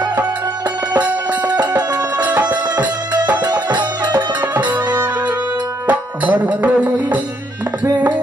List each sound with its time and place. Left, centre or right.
0.9 s music: centre
1.5 s music: right
2.0 s music: centre
3.3 s music: right
5.9 s music: right